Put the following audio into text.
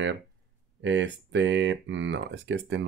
Este, no, es que este no.